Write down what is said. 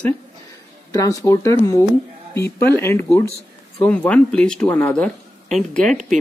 Transporter move people and goods from one place to another and get payment.